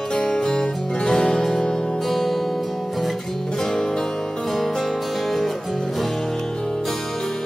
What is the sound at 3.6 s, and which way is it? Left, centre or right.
Music, centre.